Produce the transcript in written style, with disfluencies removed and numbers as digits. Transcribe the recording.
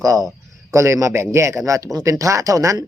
ก็เลยมาแบ่งแยกกันว่าต้องเป็นพระเท่านั้น